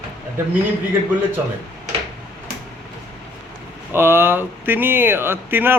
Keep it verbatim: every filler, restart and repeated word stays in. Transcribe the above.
একটা mini brigade বললে চলে। আহ, তিনি তিনার।